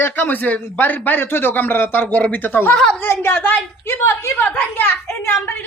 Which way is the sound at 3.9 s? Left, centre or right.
Left.